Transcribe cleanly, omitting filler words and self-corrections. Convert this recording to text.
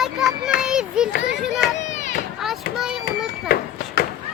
Like atmayı, zil tuşunu açmayı unutmayın.